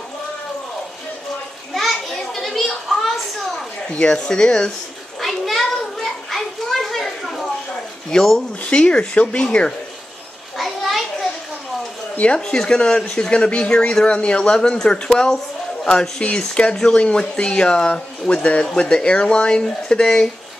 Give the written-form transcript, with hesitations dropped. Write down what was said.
That is going to be awesome. Yes, it is. I want her to come over. You'll see her. She'll be here. I like her to come over. Yep, she's gonna be here either on the 11th or 12th. She's scheduling with the airline today.